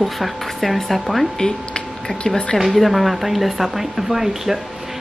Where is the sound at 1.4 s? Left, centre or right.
Centre.